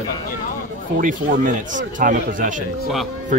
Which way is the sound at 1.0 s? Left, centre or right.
Right.